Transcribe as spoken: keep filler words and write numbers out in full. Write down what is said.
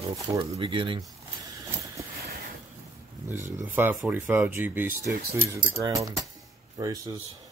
oh four at the beginning. These are the five forty-five G B sticks. These are the ground braces.